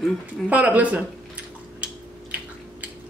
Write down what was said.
Hold up, listen.